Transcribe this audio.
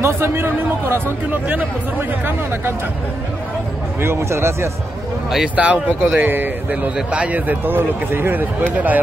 No se mira el mismo corazón que uno tiene por ser mexicano en la cancha. Amigo, muchas gracias. Ahí está un poco de los detalles de todo lo que se vive después de la